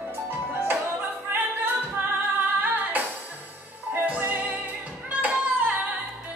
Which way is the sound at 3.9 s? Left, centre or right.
Right.